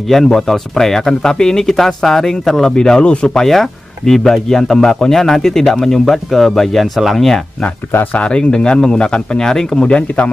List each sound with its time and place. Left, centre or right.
0.1 s speech: centre
3.4 s speech: centre
8.1 s speech: left